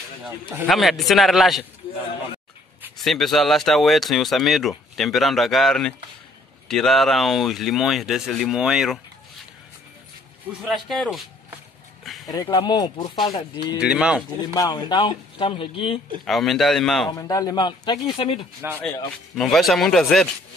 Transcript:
Vamos adicionar, relaxa. Sim, pessoal, lá está o Edson e o Samido temperando a carne. Tiraram os limões desse limoeiro. O churrasqueiro reclamou por falta de limão. De limão. Então estamos aqui a aumentar limão. Aumentar limão. Está aqui, Samido? Não, é. Não vai estar muito azedo.